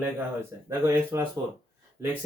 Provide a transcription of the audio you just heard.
লেখা হয়েছে। দেখো, x plus four লিখছি।